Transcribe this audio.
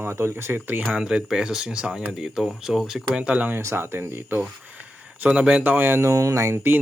Mga tol, kasi 300 pesos yun sa kanya dito. So 50 lang yun sa atin dito. So nabenta ko yan nung 19.